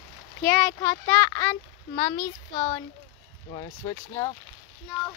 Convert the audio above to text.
Here, I caught that on Mommy's phone. You want to switch now? No.